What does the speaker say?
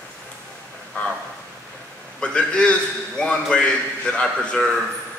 But there is one way that I preserve